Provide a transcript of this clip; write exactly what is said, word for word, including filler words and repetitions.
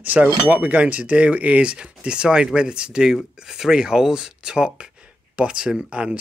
So what we're going to do is decide whether to do three holes, top, bottom and